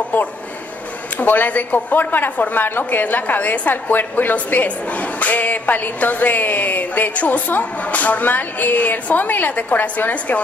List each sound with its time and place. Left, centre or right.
1.2 s speech: left